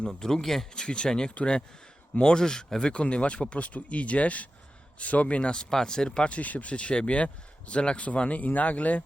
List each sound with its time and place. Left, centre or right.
0.2 s speech: centre
2.9 s speech: left
5.5 s speech: centre
6.3 s speech: left